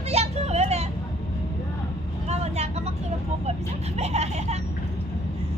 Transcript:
ไม่ยังคือแม่แม่ เรายังก็มาคือลำโพงแบบพี่สักแม่.